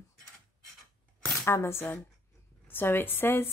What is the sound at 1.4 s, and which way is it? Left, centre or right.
Speech, left.